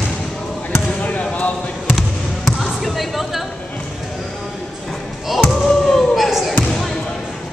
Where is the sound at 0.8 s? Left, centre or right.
Left.